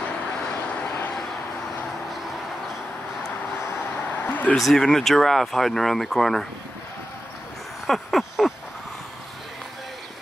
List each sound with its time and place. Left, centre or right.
4.3 s speech: left
4.6 s speech: centre
7.8 s a sound: centre